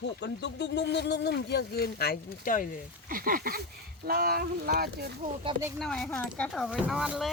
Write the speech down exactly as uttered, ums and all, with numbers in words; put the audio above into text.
ผุกันตุ้มตุ้มตุ้มตุ้มตุ้มตุ้มเที่ยงคืนหายจ้อยเลย รอรอจุดผูกับเด็กหน่อยค่ะก็เข้าไปนอนเลย